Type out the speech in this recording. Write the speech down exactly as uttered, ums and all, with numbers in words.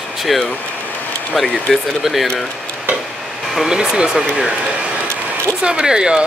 Chill. I'm about to get this and a banana. Hold on, let me see what's over here. What's over there, y'all?